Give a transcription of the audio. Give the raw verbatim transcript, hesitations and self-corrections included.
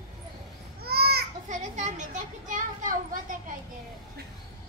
お猿さんめちゃくちゃさ、お股かいてる。